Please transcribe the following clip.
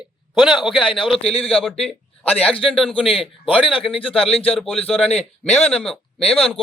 పోనా ఓకే ఆయన ఎవరో తెలియదు కాబట్టి అది యాక్సిడెంట్ అనుకుని బాడీని అక్కడి నుంచి తరలించారు పోలీసు వారు అని మేమే నమ్మాం, మేమే అనుకున్నాం.